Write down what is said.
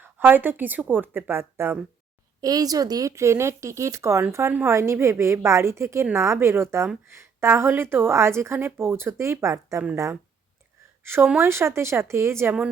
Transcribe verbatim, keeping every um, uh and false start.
হয়তো কিছু করতে পারতাম। এই যদি ট্রেনের টিকিট কনফার্ম হয়নি ভেবে বাড়ি থেকে না বেরোতাম, তাহলে তো আজ এখানে পৌঁছতেই পারতাম না। সময়ের সাথে সাথে যেমন।